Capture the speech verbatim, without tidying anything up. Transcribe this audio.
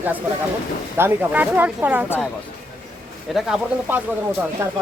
কাজ করা কাপড়, দামি কাপড়। কাটওয়ার্ক করা আছে। এটা কাপড় কিন্তু পাঁচ গজের মতো আছে, চার।